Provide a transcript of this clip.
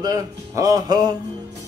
Ha ha.